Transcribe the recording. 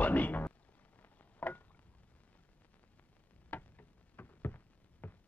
Nie.